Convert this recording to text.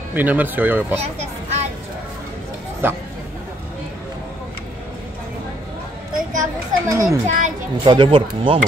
Bine, mersi, eu iau eu pe asta. Da. Păi că a vrut să mănânce alge. Într-adevăr, mamă.